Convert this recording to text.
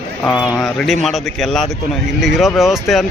Ready ಮಾಡೋದಕ್ಕೆ ಎಲ್ಲದಕ್ಕೂ ಇಲ್ಲಿ ಇರೋ ವ್ಯವಸ್ಥೆ.